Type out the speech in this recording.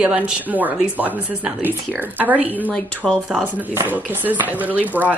A bunch more of these Vlogmases now that he's here. I've already eaten like 12,000 of these little kisses. I literally brought